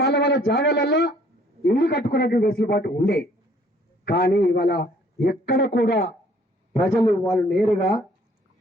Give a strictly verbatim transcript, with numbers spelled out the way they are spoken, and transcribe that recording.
వాళ్ళ వాళ్ళ జాగాలల్లో ఇల్లు కట్టుకున్నటువంటి వెసులుబాటు ఉండే. కానీ ఇవాళ ఎక్కడ కూడా ప్రజలు వాళ్ళు నేరుగా.